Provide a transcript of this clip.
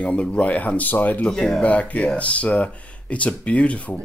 On the right-hand side, looking back, it's a beautiful,